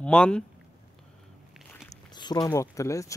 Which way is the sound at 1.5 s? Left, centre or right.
Centre.